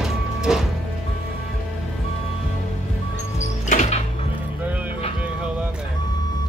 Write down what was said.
Barely even being held on there.